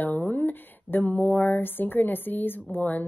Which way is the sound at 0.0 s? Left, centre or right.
Left.